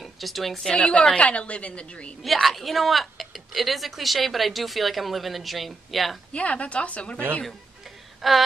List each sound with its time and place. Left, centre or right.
0.0 s speech: centre
0.7 s a woman's voice: left
2.4 s speech: centre
6.3 s a woman's voice: left
8.2 s a sound: centre